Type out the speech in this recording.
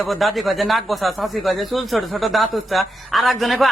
দাদি কয় যে নাক বসা, চাচি কয় যে চুল ছোট ছোট দাঁত উচ্চা, আর একজনে কয়।